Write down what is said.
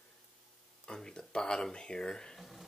Under the bottom here.